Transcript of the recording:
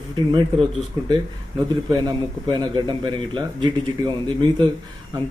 15 minutes తర్వాత చూసుకుంటే నుదుటి పైన, ముక్కు పైన, గడ్డం పైన ఇట్లా జిడ్డు జిడ్డుగా ఉంది. మిగతా.